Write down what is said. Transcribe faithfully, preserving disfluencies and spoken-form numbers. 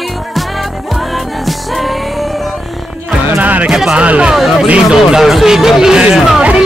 Suonare, che palle. Sì, sì, bellissimo.